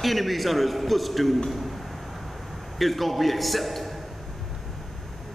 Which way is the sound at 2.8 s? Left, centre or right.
Centre.